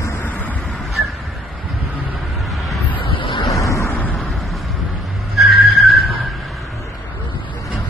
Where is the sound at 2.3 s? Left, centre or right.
Centre.